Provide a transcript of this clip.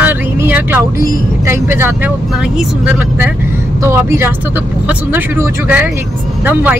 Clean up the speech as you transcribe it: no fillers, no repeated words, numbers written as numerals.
रेनी या cloudy time पे जाते हैं उतना ही सुंदर लगता है। तो अभी रास्ता तो बहुत सुंदर शुरू हो चुका है, एकदम।